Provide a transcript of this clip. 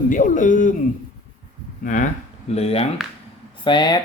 เดี๋ยวลืม นะเหลือง แซด